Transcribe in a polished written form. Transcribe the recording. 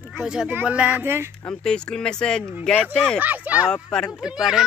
कुछ तो बोल रहे थे। हम तो स्कूल में से गए थे और पढ़े।